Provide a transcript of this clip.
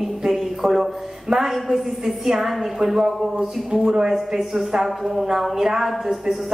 In pericolo, ma in questi stessi anni quel luogo sicuro è spesso stato un miraggio, è spesso stato